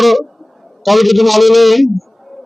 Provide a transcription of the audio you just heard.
तालुक्यातून आलेलो आहे.